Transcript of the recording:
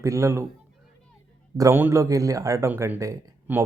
పిల్లలు గ్రౌండ్లోకి వెళ్ళి ఆడటం కంటే.